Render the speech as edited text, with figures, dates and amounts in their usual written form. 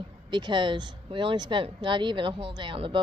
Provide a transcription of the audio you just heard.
because we only spent not even a whole day on the boat.